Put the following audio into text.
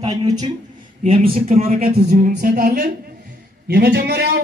አሰልጣኞችን የምስክር ወረቀት እዚሁ እንሰጣለን። የመጀመሪያው።